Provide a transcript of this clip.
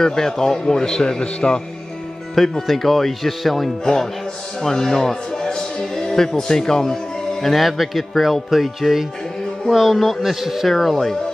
About the hot water service stuff. People think, oh, he's just selling Bosch. I'm not. People think I'm an advocate for LPG. Well, not necessarily.